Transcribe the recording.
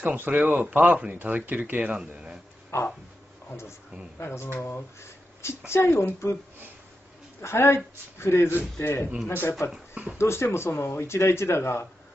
かもそれをパワフルに叩き切る系なんだよね。あ、本当ですか。うん。なんかそのちっちゃい音符、速いフレーズって、なんかやっぱどうしてもその一打一打が。